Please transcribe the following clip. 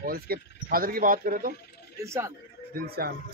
और इसके फादर की बात करें तो दिलशान। दिलशान।